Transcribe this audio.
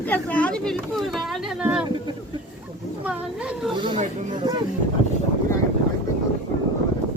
ఒక్కసారి పిలుపు రాలేనా? మా అన్నకు.